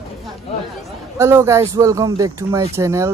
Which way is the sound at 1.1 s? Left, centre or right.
Centre.